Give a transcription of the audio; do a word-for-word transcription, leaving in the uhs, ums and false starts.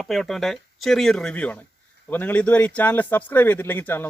ഓട്ടോന്റെ ചെറിയൊരു റിവ്യൂ ആണ്. അപ്പോൾ നിങ്ങൾ ഇതുവരെ ഈ ചാനൽ സബ്സ്ക്രൈബ് ചെയ്തിട്ടില്ലെങ്കിൽ ചാനൽ.